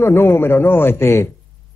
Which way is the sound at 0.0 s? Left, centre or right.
Left.